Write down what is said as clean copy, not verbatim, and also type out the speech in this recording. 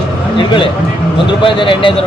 ಇಟ್ಕೊಳ್ಳಿ, 1 ರೂಪಾಯಿದೇನು ಎಣ್ಣೆ ಇದೆ.